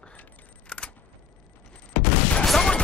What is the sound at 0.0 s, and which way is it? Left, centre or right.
Single-lens reflex camera, left.